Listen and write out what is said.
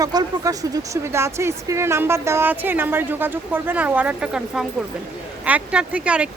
সকল প্রকার সুযোগ সুবিধা আছে। স্ক্রিনে নাম্বার দেওয়া আছে, এই নাম্বারে যোগাযোগ করবেন আর অর্ডারটা কনফার্ম করবেন। একটার থেকে আরেকটা।